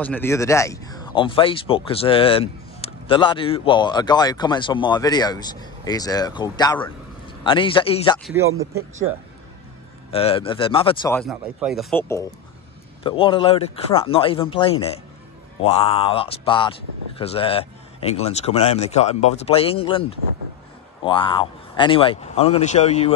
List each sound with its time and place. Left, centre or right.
0.0 s speech: centre
8.2 s speech: centre
10.1 s speech: centre